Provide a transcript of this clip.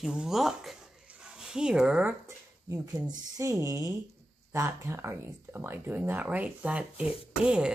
You look here, you can see that, am I doing that right? That it